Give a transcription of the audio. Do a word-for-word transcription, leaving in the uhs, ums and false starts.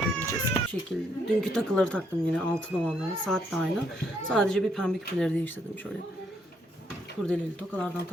Vereceğiz. Bu şekilde dünkü takıları taktım yine, altın olanları. Saat de aynı. Sadece bir pembe küpeleri değiştirdim şöyle. Kurdeleli tokalardan.